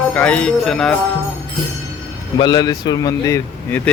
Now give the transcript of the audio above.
काही क्षणात बल्लाळेश्वर मंदिर येथे.